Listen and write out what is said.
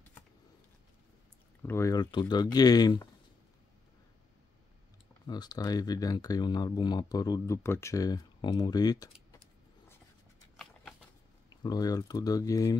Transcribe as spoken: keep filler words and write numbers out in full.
Loyal to the Game. Asta evident că e un album apărut după ce a murit. Loyal to the Game.